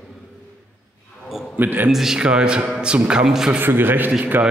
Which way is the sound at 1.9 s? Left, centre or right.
Centre.